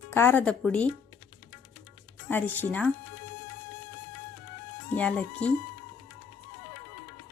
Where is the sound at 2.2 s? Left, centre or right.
Centre.